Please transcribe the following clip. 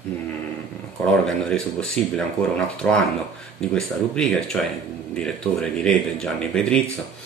coloro che hanno reso possibile ancora un altro anno di questa rubrica, cioè il direttore di rete Gianni Petrizzo,